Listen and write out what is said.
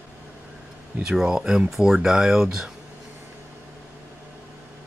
These are all M4 diodes.